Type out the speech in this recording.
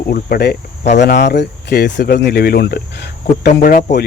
ഉൾപ്പെടെ 16 കേസുകൾ നിലവിലുണ്ട്. കുട്ടമ്പുഴ പോലീസ്.